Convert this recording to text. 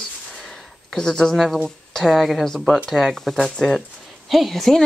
Because it doesn't have a tag, it has a butt tag, but that's it. Hey, Athena.